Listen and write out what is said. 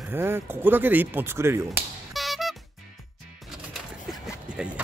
ここだけで1本作れるよ。いやいや。